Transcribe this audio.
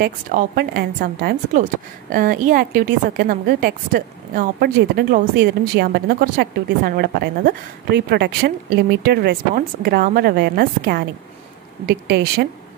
Text open and sometimes closed. ഈ ആക്ടിവിറ്റീസൊക്കെ നമുക്ക് text open ചെയ്തിട്ടും ക്ലോസ് ചെയ്തിട്ടും ചെയ്യാൻ പറ്റുന്ന കുറച്ച് ആക്ടിവിറ്റീസാണ് ഇവിടെ പറയുന്നത്. Reproduction, limited response, grammar awareness, scanning, dictation.